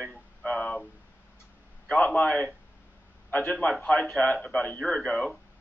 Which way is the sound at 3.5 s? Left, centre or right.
Centre.